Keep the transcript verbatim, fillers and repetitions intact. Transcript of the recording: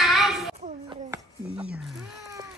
Iya.